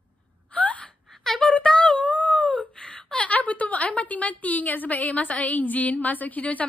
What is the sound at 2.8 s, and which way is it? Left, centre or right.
A woman's voice, left.